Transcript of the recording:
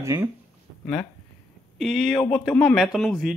Né? E eu botei uma meta no vídeo.